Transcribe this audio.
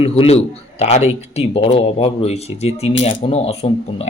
হলেও তার একটি বড় অভাব রয়েছে যে তিনি এখনও অসম্পূর্ণ।